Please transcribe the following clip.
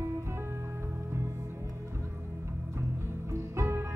(no speech)